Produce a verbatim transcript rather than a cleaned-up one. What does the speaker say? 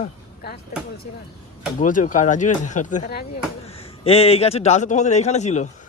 কাটতে বলছি না। বলছে কা- রাজি হয়েছে কাটতে? রাজি হবে না। এ এই গাছের ডাল তো তোমাদের এইখানে ছিল।